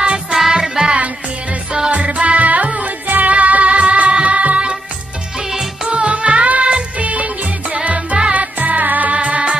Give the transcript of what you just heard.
Pasar Bangkir Sorba Hujan, tikungan pinggir jembatan.